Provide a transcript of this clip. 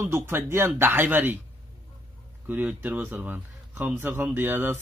Duk faidde yián dahái fari. 20-70 bosór fán. Komse kom 2000